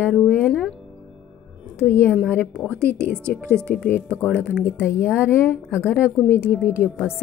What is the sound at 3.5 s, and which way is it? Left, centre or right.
Speech, centre.